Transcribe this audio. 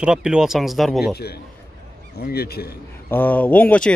Сурап билип алсаңыздар болот. 10го чейин. 10го чейин.